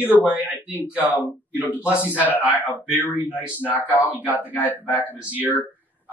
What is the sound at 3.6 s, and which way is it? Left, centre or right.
Speech, left.